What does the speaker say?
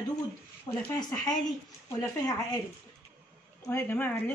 دود ولا فيها سحالي ولا فيها عقارب. ويا جماعة.